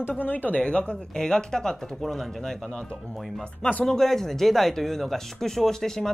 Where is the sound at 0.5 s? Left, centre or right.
Left.